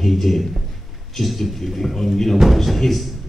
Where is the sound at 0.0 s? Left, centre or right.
Centre.